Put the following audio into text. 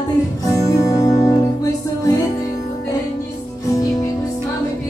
Веселити буденність і під мами.